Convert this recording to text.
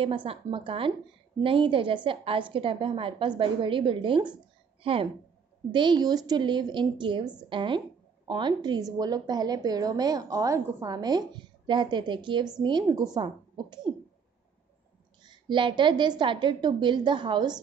मकान नहीं थे, जैसे आज के टाइम पे हमारे पास बड़ी बड़ी बिल्डिंग्स हैं। They used to live in caves and on trees. वो लोग पहले पेड़ों में और गुफा में रहते थे। केव्स मीन गुफा। Okay. Later they started to build the house.